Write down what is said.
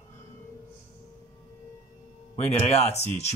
Quindi ragazzi, ci